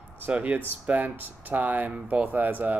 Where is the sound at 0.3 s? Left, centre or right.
Right.